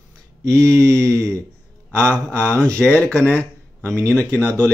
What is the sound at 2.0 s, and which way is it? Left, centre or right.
Speech, centre.